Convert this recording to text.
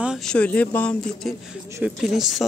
Şöyle Banvit'in şöyle pirinç.